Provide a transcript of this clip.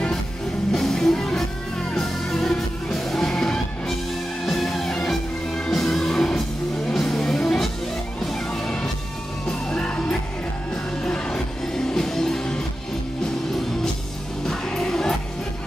And I made up my mind. I ain't wasting.